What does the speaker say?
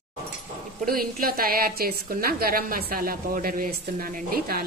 ఇప్పుడు ఇంట్లో తయారు చేసుకున్న గరం మసాలా పౌడర్ వేస్తున్నానండి.